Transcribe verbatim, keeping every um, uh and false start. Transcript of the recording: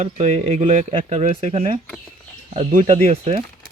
তো এগুলো একটা রয়েছে এখানে, আর দুইটা দিয়েছে।